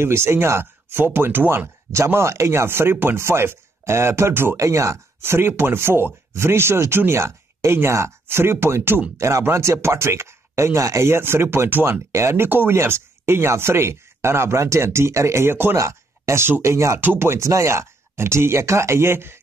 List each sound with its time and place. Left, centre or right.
0.0 s speech: right
1.9 s speech: right
4.6 s speech: right
17.0 s speech: right